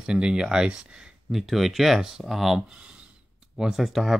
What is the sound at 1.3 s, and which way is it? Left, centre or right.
Speech, centre.